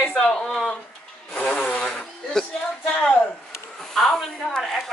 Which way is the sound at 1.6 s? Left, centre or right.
Centre.